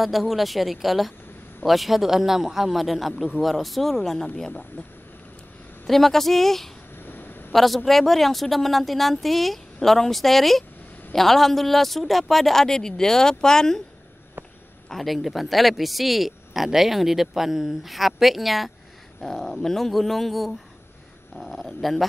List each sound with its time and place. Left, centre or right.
0.0 s speech: centre
4.5 s a man's voice: left
5.9 s speech: centre
7.0 s a sound: left
7.5 s speech: centre
14.9 s speech: centre